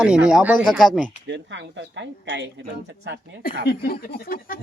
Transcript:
นี่เอาเบิ่งคักๆนี่ เดินทางมาไกลไกลให้เบิ่งชัดๆเนี่ยครับ